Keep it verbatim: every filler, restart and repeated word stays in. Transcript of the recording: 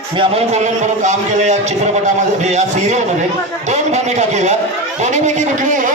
मी अमोल कोल्हेंबरोबर काम केलं या चित्रपटामध्ये, या सिरियलमध्ये दोन भूमिका केल्या. दोन्हीपैकी कुठली?